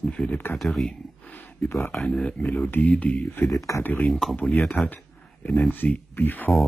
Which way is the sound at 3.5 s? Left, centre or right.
Left.